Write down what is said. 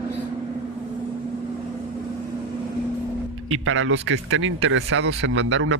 Y para los que estén interesados en mandar una